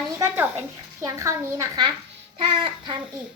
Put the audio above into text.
อันนี้ก็จบเป็นเพียงเท่านี้นะคะ ถ้าทำอีก